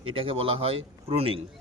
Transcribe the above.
এটাকে বলা হয় প্রুনিং।